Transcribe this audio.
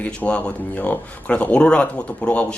되게 좋아하거든요. 그래서 오로라 같은 것도 보러 가고.